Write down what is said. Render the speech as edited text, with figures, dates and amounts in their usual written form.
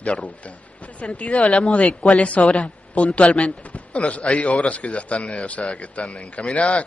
De ruta. En ese sentido, hablamos de cuáles obras puntualmente. Bueno, hay obras que ya están, o sea, que están encaminadas.